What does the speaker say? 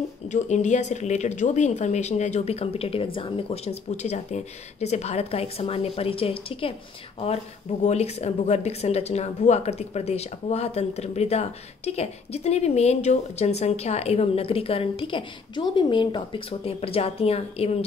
जो इंडिया से रिलेटेड जो भी इंफॉर्मेशन है, जो भी कॉम्पिटिटिव एग्जाम में क्वेश्चंस पूछे जाते हैं, जैसे भारत का एक सामान्य परिचय, ठीक है, और भौगोलिक भूगर्भिक संरचना, भू आकृतिक प्रदेश, अपवाह तंत्र, मृदा, ठीक है, जितने भी मेन जो जनसंख्या एवं नगरीकरण, ठीक है, जो भी मेन टॉपिक्स होते हैं, प्रजातियां एवं।